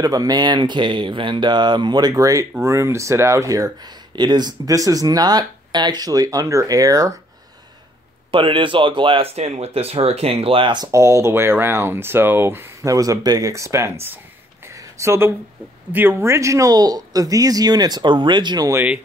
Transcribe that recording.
Of a man cave, and what a great room to sit out here. This is not actually under air, but it is all glassed in with this hurricane glass all the way around, so that was a big expense. So these units originally